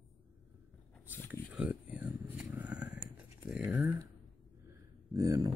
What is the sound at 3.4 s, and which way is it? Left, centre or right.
Speech, centre.